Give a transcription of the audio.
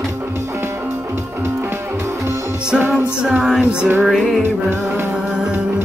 Sometimes a rerun.